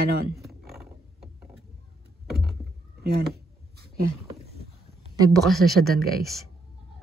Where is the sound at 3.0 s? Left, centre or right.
Right.